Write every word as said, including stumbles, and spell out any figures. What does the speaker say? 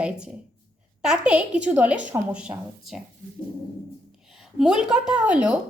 চাইছে, তাতে কিছু দলের সমস্যা হচ্ছে। মূল কথা হলো।